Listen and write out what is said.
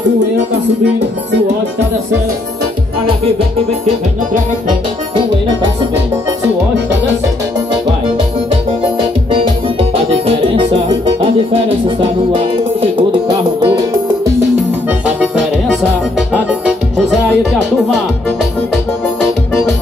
Poeira tá subindo, suor está descendo. Olha que vem, que vem, que vem, não treme, treme. Poeira tá subindo, suor está descendo. Vai. A diferença está no ar. Chegou de carro novo. A diferença, José aí que a turma.